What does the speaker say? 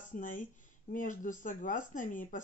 Между согласными.